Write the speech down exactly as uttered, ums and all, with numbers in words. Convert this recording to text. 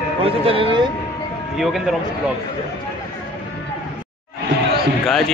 कौन से चैनल है? Yogendra Homes blog. Guys.